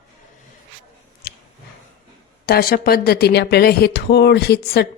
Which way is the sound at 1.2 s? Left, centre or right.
Left.